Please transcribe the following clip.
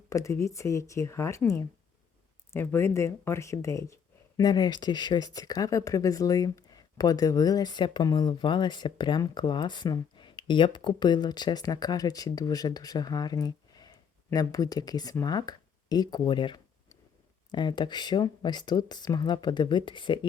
Подивіться, які гарні види орхідей. Нарешті щось цікаве привезли. Подивилася, помилувалася, прям класно. Я б купила, чесно кажучи, дуже-дуже гарні. На будь-який смак і колір. Так що ось тут змогла подивитися і